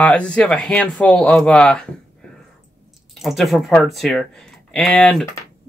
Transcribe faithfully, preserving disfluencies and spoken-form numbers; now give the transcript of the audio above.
Uh, as you see, I have a handful of, uh, of different parts here. And